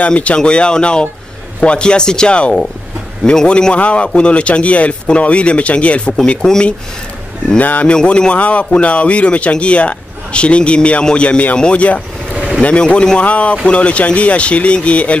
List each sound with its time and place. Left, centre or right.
0.0 s speech: left
7.5 s speech: left
7.9 s speech: centre
13.2 s speech: left